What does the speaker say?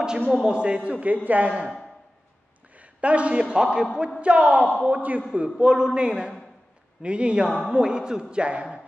Tsis muaj Mauxes txuj kev cai na, tab sis qhov kws puab coj puab cwj pwm puab lub neej na, nws yeej yog muaj ib txuj cai.